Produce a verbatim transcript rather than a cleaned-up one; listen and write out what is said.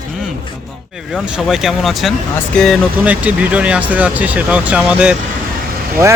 হুম everyone, সবাই কেমন আছেন? আজকে নতুন একটি ভিডিও নিয়ে আসতে যাচ্ছি, সেটা হচ্ছে আমাদের।